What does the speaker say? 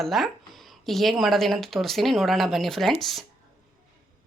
ಅಲ್ಲ. ಈಗ ಹೇಗೆ ಮಾಡೋದೇನಂತ ತೋರಿಸ್ತೀನಿ, ನೋಡೋಣ ಬನ್ನಿ ಫ್ರೆಂಡ್ಸ್.